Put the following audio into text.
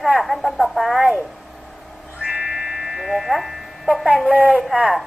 ค่ะ ขั้นตอนต่อไป ยังไงคะตกแต่งเลยค่ะ